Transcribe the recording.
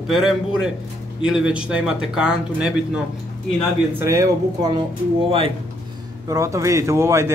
Perem bure ili već šta imate kantu, nebitno, i nabijem crevo bukvalno u ovaj, verovatno vidite, u ovaj deo.